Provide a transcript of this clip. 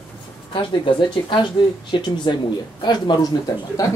W każdej gazecie każdy się czymś zajmuje. Każdy ma różny temat, tak?